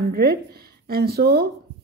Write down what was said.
100, and so